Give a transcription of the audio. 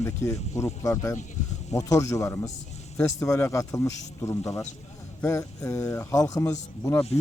Gruplardan motorcularımız festivale katılmış durumdalar ve halkımız buna büyük